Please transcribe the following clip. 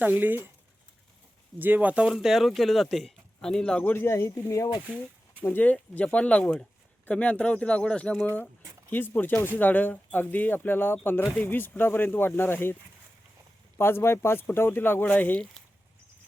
चांगली जे वातावरण तयार केलं जाते आणि लागवड जी आहे ती मियावाकी म्हणजे जपान लागवड, कमी अंतरावरती लागवड असल्यामुळं हीच पुढच्या वर्षी झाडं अगदी आपल्याला 15 ते 20 फुटापर्यंत वाढणार आहेत. 5 बाय 5 फुटावरती लागवड आहे.